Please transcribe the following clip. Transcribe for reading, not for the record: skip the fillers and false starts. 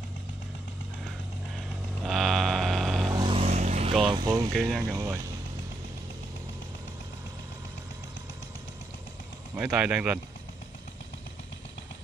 Còn phương kia nha mọi người. Mấy tay đang rình.